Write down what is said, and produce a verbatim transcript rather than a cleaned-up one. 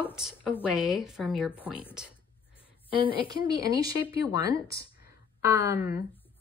Away from your point. And it can be any shape you want. Um,